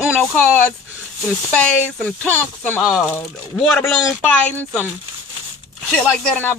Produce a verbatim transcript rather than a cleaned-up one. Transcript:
Uno cards, some spades, some tunk, some uh water balloon fighting, some shit like that. And I